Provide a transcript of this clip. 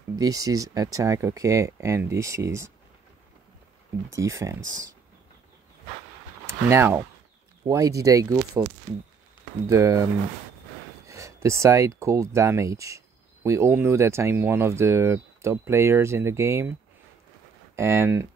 This is attack, okay, and this is defense. Now, why did I go for the side called damage? We all know that I'm one of the top players in the game, and